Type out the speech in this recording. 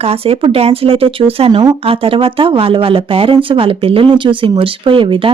కాసేపు డ్యాన్సులు అయితే చూశాను. ఆ తర్వాత వాళ్ళ వాళ్ళ పేరెంట్స్ వాళ్ళ పిల్లల్ని చూసి మురిసిపోయే విధానం.